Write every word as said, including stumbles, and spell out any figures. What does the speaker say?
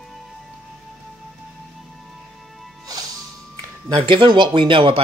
Now, given what we know about